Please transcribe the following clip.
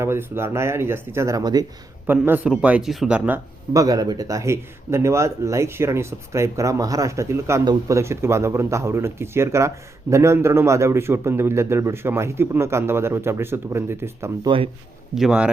दरामध्ये सुधारणा आहे आणि जास्तीच्या दरामध्ये 50 रुपयाची सुधारणा बघायला भेटत आहे. धन्यवाद. लाईक, शेअर आणि सबस्क्राईब करा. महाराष्ट्रातील कांदा उत्पादक शेतकरी बांधवापर्यंत हा व्हिडिओ नक्की शेअर करा. धन्यवाद मित्रांनो, माझा व्हिडिओ शेवटपर्यंत बघितल्याबद्दल. भेटूया माहितीपूर्ण कांदा बाजाराच्या अपडेट्स, तोपर्यंत इथेच थांबतो आहे. जय महाराष्ट्र.